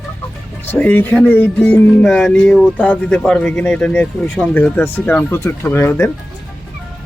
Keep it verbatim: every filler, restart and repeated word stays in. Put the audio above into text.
So এইখানে এই ডিম নিয়ে ও তা দিতে পারবে কিনা এটা নিয়ে খুবই সন্দেহ হতে আসছে, কারণ প্রচুর ঠোকরায় ওদের।